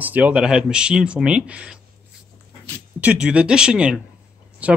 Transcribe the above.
Steel that I had machined for me to do the dishing in. So